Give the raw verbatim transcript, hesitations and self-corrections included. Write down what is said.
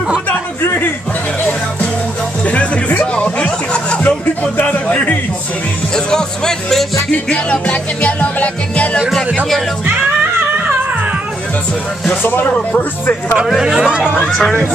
Put down the green. Nobody put down the green. It's gonna switch, bitch. Black and yellow, black and yellow, black and yellow, black and yellow. Ah! Yo, somebody reverse it. Turn it.